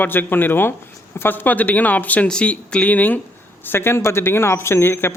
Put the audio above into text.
Check பண்ணிடுவோம். First பார்த்துட்டிங்கன்னா option C cleaning, second பார்த்துட்டிங்கன்னா ஆப்ஷன் ஏ.